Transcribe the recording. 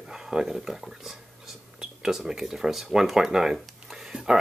I got it backwards. Doesn't make any difference. 1.9. All